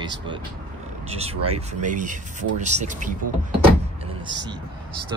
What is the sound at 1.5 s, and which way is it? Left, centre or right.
Speech, right.